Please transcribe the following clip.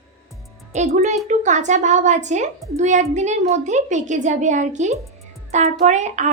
এগুলো একটু কাঁচা ভাব আছে, 2-1 দিনের মধ্যেই পেকে যাবে আর কি। তারপরে।